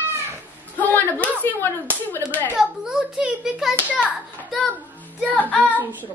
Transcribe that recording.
Who won, the blue team or the team with the black? The blue team, because the.